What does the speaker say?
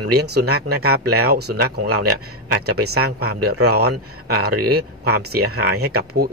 เลี้ยงสุนัขนะครับแล้วสุนัขของเราเนี่ยอาจจะไปสร้างความเดือดร้อนหรือความเสียหายให้กับผู้